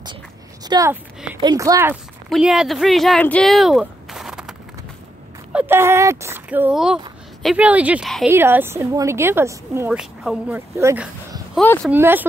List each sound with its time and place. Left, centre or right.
0.7 s a woman's voice: centre
11.5 s speech: centre
11.9 s a woman's voice: centre